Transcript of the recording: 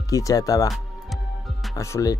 কি চায় তারা আসলে।